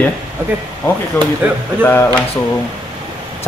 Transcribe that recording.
Ya. Oke. Oke kalau gitu Ayo, lanjut. Kita langsung.